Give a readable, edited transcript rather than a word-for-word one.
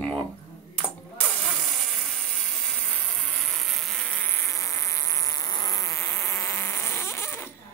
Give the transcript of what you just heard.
Moi.